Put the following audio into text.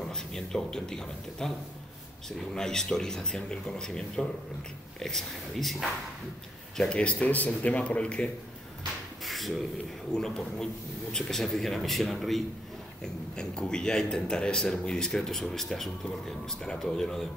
Conocimiento auténticamente tal. Sería una historización del conocimiento exageradísima. O sea que este es el tema por el que, pues, uno, por mucho que se aficiona a Michel Henry, en Cubilla intentaré ser muy discreto sobre este asunto porque estará todo lleno de